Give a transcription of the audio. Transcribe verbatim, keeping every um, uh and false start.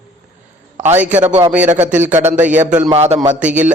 ஐக்கிய அரபு அமீரகத்தில் கடந்த ஏப்ரல் மாதம் மத்தியில்.